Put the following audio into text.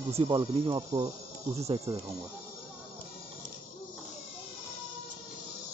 दूसरी बालकनी जो आपको दूसरी साइड से दिखाऊंगा।